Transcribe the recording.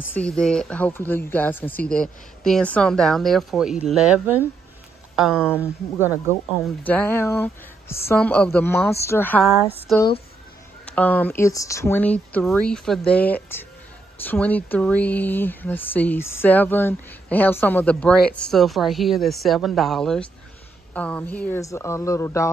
See that. Hopefully you guys can see that. Then some down there for 11. We're gonna go on down. Some of the Monster High stuff. It's 23 for that. 23, let's see, 7. They have some of the Bratz stuff right here that's $7. Here's a little doll.